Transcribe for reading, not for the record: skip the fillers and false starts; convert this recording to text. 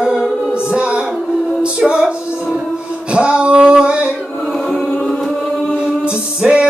I trust, I wait to say.